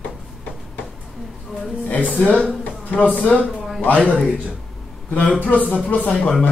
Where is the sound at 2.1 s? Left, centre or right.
Left.